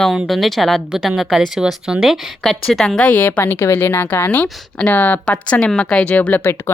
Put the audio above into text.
ఉంటుంది, చాలా అద్భుతంగా కలిసి వస్తుంది. ఖచ్చితంగా ఏ పనికి వెళ్ళినా కానీ పచ్చ నిమ్మకాయ జేబులో పెట్టుకొని.